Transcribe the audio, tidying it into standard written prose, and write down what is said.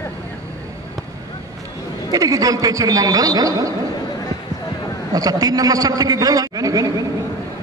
এদিকে গোল পেয়েছেন মঙ্গল, অর্থাৎ 3 নম্বর শট থেকে গোল।